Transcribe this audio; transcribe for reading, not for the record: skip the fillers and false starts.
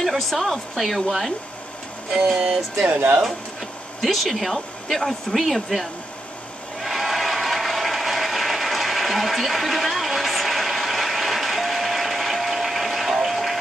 Or solve, player one. Still no. This should help. There are three of them. That's it for the vowels.